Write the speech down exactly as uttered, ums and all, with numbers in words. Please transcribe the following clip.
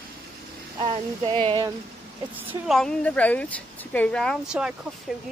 And um, it's too long, the road to go round, so I cut through here.